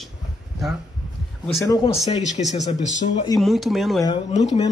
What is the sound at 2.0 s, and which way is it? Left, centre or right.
Speech, left.